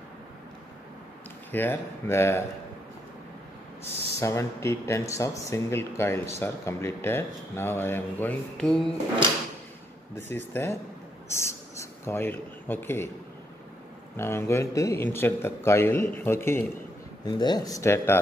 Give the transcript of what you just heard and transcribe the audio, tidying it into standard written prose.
Here the 70 turns of single coils are completed. Now I am going to, this is the coil. Okay, now I am going to insert the coil, okay, in the stator.